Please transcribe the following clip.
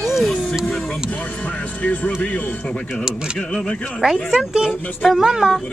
A secret from Bart's past is revealed. Oh my god, oh my god, oh my god. Write something for Mama.